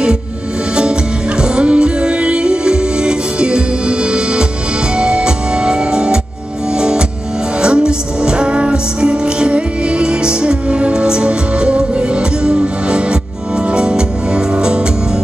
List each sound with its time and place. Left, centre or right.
1.4 s music: centre